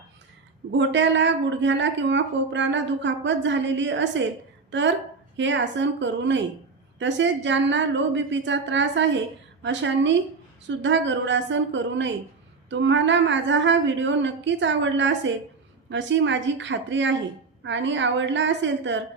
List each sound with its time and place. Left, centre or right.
0.8 s a woman's voice: right
5.4 s a woman's voice: right